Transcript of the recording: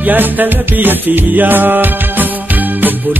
Yaantala biyya tiyyaa.